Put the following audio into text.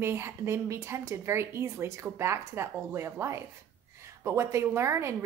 They may be tempted very easily to go back to that old way of life. But what they learn in